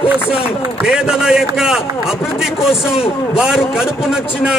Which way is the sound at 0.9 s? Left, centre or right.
Centre.